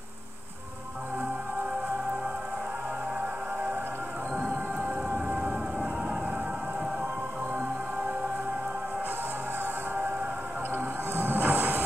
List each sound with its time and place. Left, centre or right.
5.1 s vehicle: right
10.7 s train: right